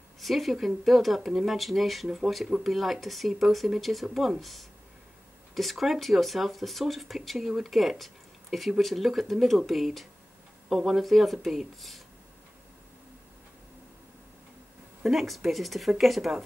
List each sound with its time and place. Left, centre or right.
0.2 s speech: centre
15.0 s speech: centre